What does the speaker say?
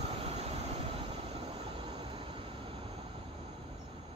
(no speech)